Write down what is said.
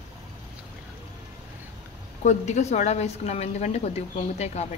కొద్దిగా సోడా వేసుకున్నాం, ఎందుకంటే కొద్దిగా పొంగుతాయి కాబట్టి.